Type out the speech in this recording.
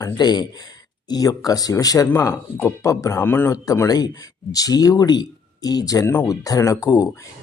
అంటే ఈ యొక్క శివశర్మ గొప్ప బ్రాహ్మణోత్తముడై జీవుడి ఈ జన్మ ఉద్ధరణకు.